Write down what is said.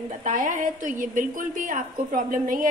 बताया है, तो ये बिल्कुल भी आपको प्रॉब्लम नहीं।